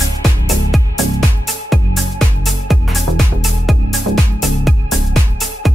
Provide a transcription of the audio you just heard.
(no speech)